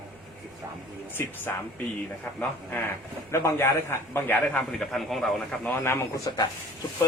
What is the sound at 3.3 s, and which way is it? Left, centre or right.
A man's voice, left.